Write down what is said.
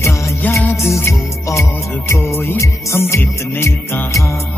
याद हो और कोई हम इतने कहाँ।